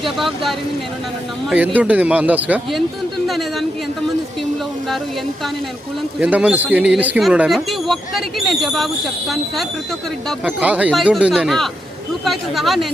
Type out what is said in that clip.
జవాబుదారిని నేను, నన్ను నమ్మండి. ఎంత ఉంటుంది మా అందాజుగా? ఎంత ఉంటుంది అనే దానికి ఎంతమంది స్కీమ్ లో ఉన్నారు, ఎంత అని నేను కూలంకషంగా ఎంతమంది ఎన్ని స్కీమ్లు ఉన్నాయమ్మా? ప్రతి ఒక్కరికి నేను జవాబు చెప్తాను సార్. ప్రతి ఒక్కరి డబ్బు కాదు, ఎంత ఉంటుంది అని? రూపాయితో సహా నేను.